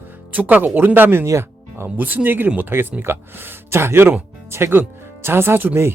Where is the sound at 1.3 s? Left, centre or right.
Right.